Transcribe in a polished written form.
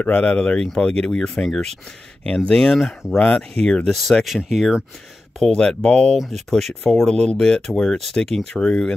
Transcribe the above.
Right out of there. You can probably get it with your fingers. And then right here, this section here, pull that ball, just push it forward a little bit to where it's sticking through, and